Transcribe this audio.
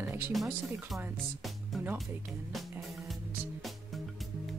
And actually most of their clients were not vegan, and